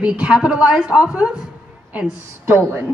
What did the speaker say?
Be capitalized off of and stolen.